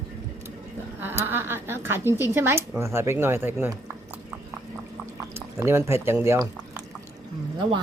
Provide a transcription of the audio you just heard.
อ่ะขาดจริง ๆ ใช่ไหม ใส่ไปอีกหน่อยใส่อีกหน่อยตอนนี้มันเผ็ดอย่างเดียว แล้วหวาน